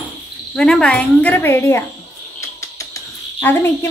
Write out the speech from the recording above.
ഇവനെ ഭയങ്കര പേടിയാ. അത് മിക്ക.